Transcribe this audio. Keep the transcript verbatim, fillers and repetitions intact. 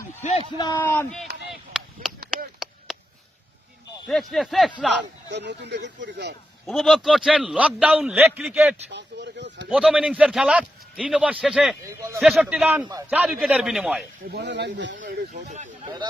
Six run, six six run. উপভোগ করছেন lockdown leg cricket প্রথম ইনিংসের খেলা। তিন ওভার শেষে ছেষট্টি রান চার উইকেটের বিনিময়ে।